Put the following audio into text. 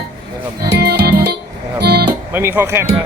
นะครับ นะครับ ไม่มีข้อแคกนะ